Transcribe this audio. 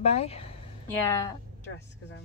Bye. Yeah. Dress, because I'm.